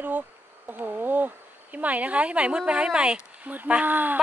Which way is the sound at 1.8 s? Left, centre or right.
Right.